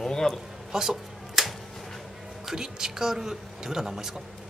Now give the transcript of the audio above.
ノーガード。ファースト。クリティカル、手札何枚ですか？